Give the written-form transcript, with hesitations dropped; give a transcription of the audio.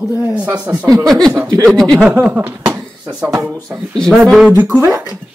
Ça sort de où, ça? Tu l'as dit. Ça sort de où, ça? Bah, du couvercle.